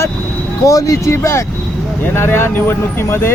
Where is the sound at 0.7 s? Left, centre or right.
Left.